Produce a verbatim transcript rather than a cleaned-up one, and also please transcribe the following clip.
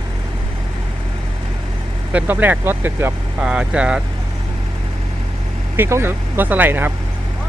เป็นรอบแรกรถเกือบๆอ่าจะ พลิกเข้ารถสไลด์นะครับ